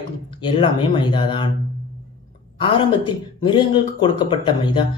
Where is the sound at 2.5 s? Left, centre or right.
Centre.